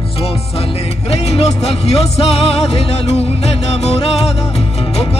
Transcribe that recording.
Sos alegre y nostalgiosa de la luna enamorada.